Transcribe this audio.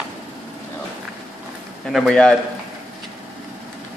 And then we add